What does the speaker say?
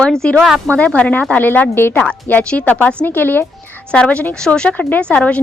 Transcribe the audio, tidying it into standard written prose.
ॲपमध्ये भरण्यात आलेला डेटा याची तपासणी केली आहे. सार्वजनिक शोषखड्डे, सार्वजनिक.